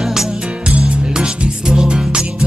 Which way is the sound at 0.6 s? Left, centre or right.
Right.